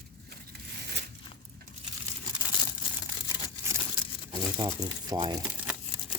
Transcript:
อันนี้ก็เป็นฟอยล์